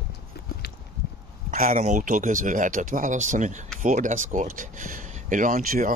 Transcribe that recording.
Három autó közül lehetett választani, Ford Escort, egy Lancia.